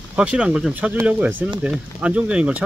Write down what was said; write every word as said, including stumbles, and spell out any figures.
확실한 걸 좀 찾으려고 애쓰는데 안정적인 걸 찾.